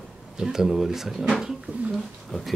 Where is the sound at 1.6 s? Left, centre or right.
Right.